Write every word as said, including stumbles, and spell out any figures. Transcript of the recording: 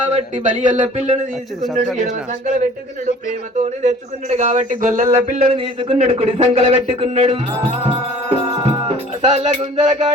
కాబట్టి బలియల్ల పిల్లను తీసుకున్నాడు, ఎడమ సంకల పెట్టుకున్నాడు, ప్రేమతోని తెచ్చుకున్నాడు కాబట్టి గొల్లల్ల పిల్లను తీసుకున్నాడు, కుడి సంకల పెట్టుకున్నాడు. సల్ల గుంజల.